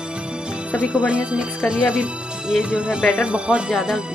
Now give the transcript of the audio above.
सभी को बढ़िया से मिक्स कर लिया। अभी ये जो है बैटर बहुत ज़्यादा